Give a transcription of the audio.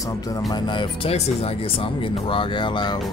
Something I might not have taxes. I guess I'm getting the ROG Ally.